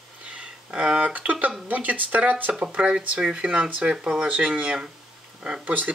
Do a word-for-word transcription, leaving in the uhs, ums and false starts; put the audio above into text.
Кто-то будет стараться поправить свое финансовое положение после.